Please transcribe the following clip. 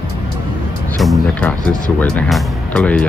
ชมบรรยากาศสวยๆนะฮะ ก็เลย